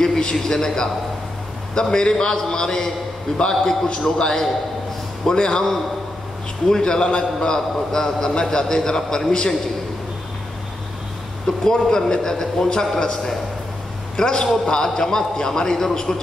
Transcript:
BJP Shiv Sena का। तब मेरे पास हमारे विभाग के कुछ लोग आए, बोले हम स्कूल चलाना करना चाहते हैं, ज़रा परमिशन चाहिए। तो कौन करने थे, कौन सा ट्रस्ट है? ट्रस्ट वो था, जमात थी हमारे इधर, उसको।